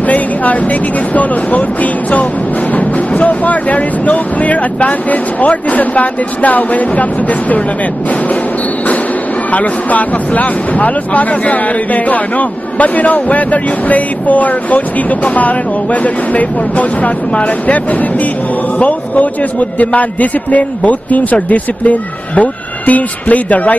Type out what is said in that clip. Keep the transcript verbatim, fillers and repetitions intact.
Playing are taking its toll on both teams. So, so far there is no clear advantage or disadvantage now when it comes to this tournament. Halos patas lang ang Halos patas lang nangyayari dito, ano? But you know, whether you play for Coach Dindo Pumaren or whether you play for Coach Franz Pumaren, definitely both coaches would demand discipline. Both teams are disciplined. Both teams play the right.